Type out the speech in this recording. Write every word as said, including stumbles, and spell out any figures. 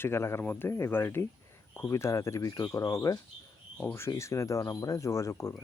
এলাকার মধ্যে এই বাড়িটি খুবই তাড়াতাড়ি বিক্রয় করা হবে। অবশ্যই স্ক্রিনে দেওয়া নাম্বারে যোগাযোগ করবেন।